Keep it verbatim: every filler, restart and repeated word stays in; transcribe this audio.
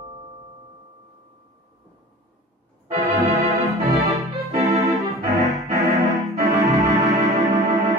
(no speech)